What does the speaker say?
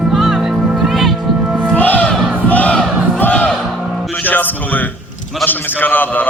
Той час, коли наша міська рада.